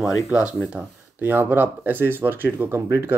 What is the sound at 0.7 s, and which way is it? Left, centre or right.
Speech, right.